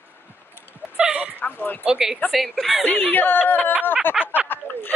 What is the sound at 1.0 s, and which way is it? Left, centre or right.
Bow-wow, centre.